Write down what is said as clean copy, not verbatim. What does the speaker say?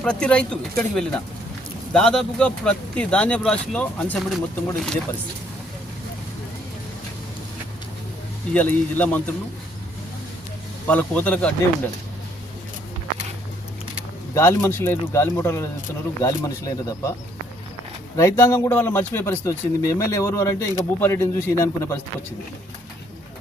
ప్రతి రైతు ఎక్కడికి వెళ్ళినా దాదాపుగా ప్రతి ధాన్యపు రాశిలో అంచబడి మొత్తం కూడా ఇదే పరిస్థితి. ఇవాళ ఈ జిల్లా మంత్రులు వాళ్ళ కోతలకు అడ్డే ఉండాలి. గాలి మనుషులైనరు, గాలి మోటార్లు తిరుగుతున్నారు, గాలి మనుషులైనారు తప్ప రైతాంగం కూడా వాళ్ళు మర్చిపోయే పరిస్థితి వచ్చింది. మీ ఎమ్మెల్యే ఎవరు అని అంటే ఇంకా భూపాలరెడ్డిని చూసి ఈయన అనుకునే పరిస్థితి వచ్చింది.